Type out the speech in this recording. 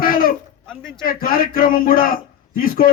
అందించే కార్యక్రమం కూడా తీసుకో.